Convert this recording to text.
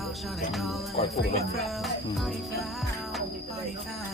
ก้อยกุ้งไหม